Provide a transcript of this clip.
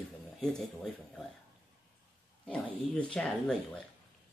From you. He'll take away from your ass. You know, you a child, he love your ass.